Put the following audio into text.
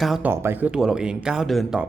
ก้าวต่อไปเพื่อตัวเราเองก้าวเดินต่อ